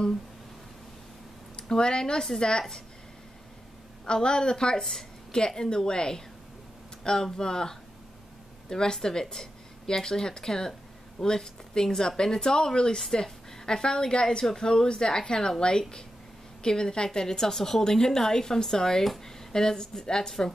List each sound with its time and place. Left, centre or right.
1.6 s a woman's voice: centre
4.0 s a woman's voice: left
16.6 s a woman's voice: centre